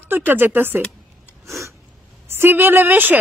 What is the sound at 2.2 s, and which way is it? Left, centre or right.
Speech, right.